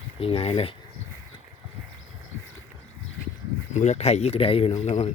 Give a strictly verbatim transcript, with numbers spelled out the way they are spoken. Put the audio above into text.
ง่ายๆเลย บ่อยากไถอีกก็ได้พี่น้องแต่ว่า